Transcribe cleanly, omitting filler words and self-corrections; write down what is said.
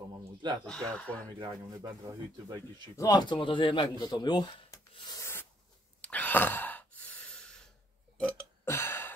Amúgy. Lehet, hogy kellett volna még rányomni bentre a hűtőbe egy kis Az arcomat azért megmutatom, jó?